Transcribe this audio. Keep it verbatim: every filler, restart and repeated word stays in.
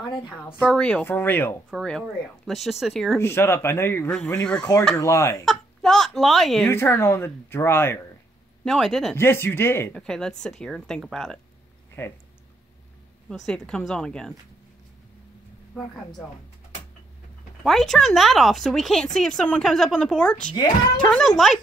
Haunted house. For real. For real. For real. For real. Let's just sit here and... Shut up. I know you, when you record, you're lying. Not lying. You turned on the dryer. No, I didn't. Yes, you did. Okay, let's sit here and think about it. Okay. We'll see if it comes on again. What comes on? Why are you turning that off so we can't see if someone comes up on the porch? Yeah. Turn the light